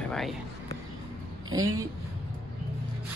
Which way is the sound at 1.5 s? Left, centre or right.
Centre.